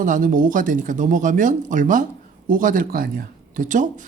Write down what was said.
나누면 5가 되니까 넘어가면 얼마? 5가 될 거 아니야. 됐죠?